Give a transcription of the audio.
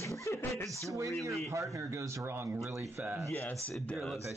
Swing your partner goes wrong really fast. Yes, it does. Here, look, I